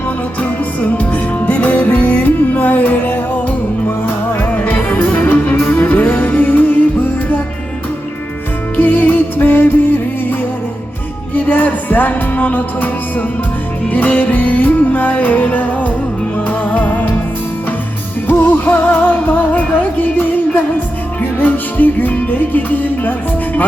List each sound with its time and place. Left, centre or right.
0.8 s music: left
8.7 s music: left
11.3 s music: left
18.3 s music: left